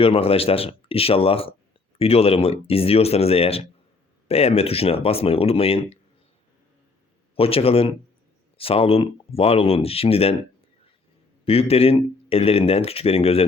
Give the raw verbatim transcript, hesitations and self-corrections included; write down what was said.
Diyorum arkadaşlar. İnşallah videolarımı izliyorsanız eğer beğenme tuşuna basmayı unutmayın. Hoşça kalın. Sağ olun, var olun şimdiden. Büyüklerin ellerinden, küçüklerin gözlerinden.